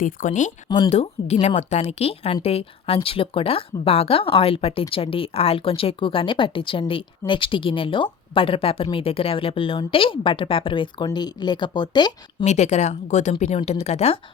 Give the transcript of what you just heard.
తీసుకొని ముందు గిన్నె మొత్తానికి అంటే అంచులకు కూడా బాగా ఆయిల్ పట్టించండి. ఆయిల్ కొంచెం ఎక్కువగానే పట్టించండి. నెక్స్ట్ గిన్నెలో బటర్ పేపర్ మీ దగ్గర అవైలబుల్లో ఉంటే బటర్ పేపర్ వేసుకోండి. లేకపోతే మీ దగ్గర గోధుమ పిండి ఉంటుంది కదా,